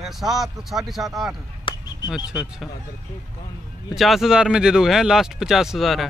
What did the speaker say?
7, 7.5, 8। अच्छा, 50,000 में दे दोगे? हैं लास्ट 50,000 है।